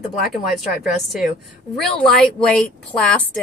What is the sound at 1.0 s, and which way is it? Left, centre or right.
A woman's voice, centre.